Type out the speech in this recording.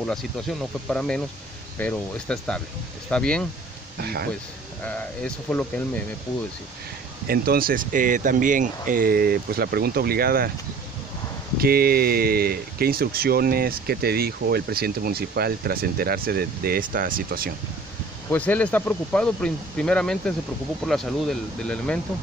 Por la situación, no fue para menos, pero está estable, está bien, y pues eso fue lo que él me pudo decir. Entonces, también, pues la pregunta obligada, ¿qué instrucciones, qué te dijo el presidente municipal tras enterarse de esta situación? Pues él está preocupado, primeramente se preocupó por la salud del elemento.